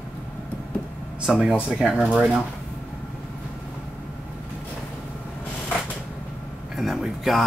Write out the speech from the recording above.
Something else that I can't remember right now. And then we've got